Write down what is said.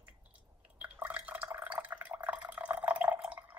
(no speech)